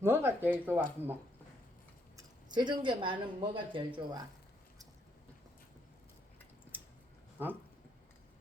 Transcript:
뭐가 제일 좋아, 뭐? 기름기 많으면 뭐가 제일 좋아? 어?